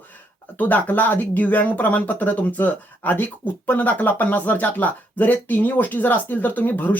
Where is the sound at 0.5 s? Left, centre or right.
Left.